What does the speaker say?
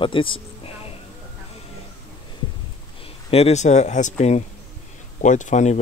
But it's here is has been quite funny.